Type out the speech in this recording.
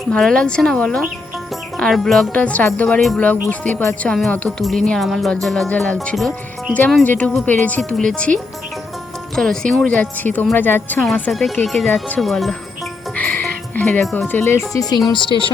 ভালো লাগছে না বলো? আর ব্লগটা শ্রাদ্ধ বাড়ির ব্লগ, বুঝতেই পারছো আমি অত তুলিনি, আর আমার লজ্জা লজ্জা লাগছিল। যেমন যেটুকু পেরেছি তুলেছি। চলো সিঙ্গুর যাচ্ছি, তোমরা যাচ্ছ আমার সাথে? কে কে যাচ্ছ বলো? এই দেখো চলে এসেছি সিঙ্গুর স্টেশন।